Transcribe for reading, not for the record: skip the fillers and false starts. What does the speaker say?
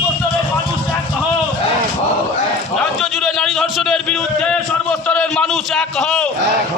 সর্বস্তরের মানুষ এক হও। রাজ্য জুড়ে নারী ধর্ষণের বিরুদ্ধে সর্বস্তরের মানুষ এক হও।